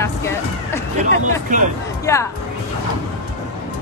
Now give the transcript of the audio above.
Basket. It almost could. Yeah.